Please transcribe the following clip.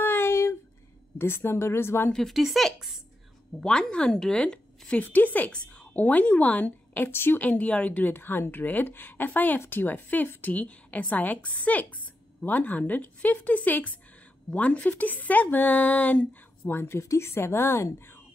This number is 156. 156. ONE 1 HUNDRED 100 FIFTY 50 SIX 6 156 157 157.